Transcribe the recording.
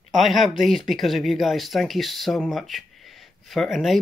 I have these because of you guys. Thank you so much for enabling.